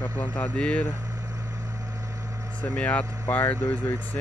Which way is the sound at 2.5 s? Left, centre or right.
Centre.